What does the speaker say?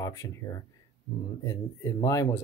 Option here. And mine was